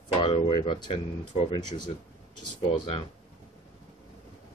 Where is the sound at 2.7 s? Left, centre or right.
Left.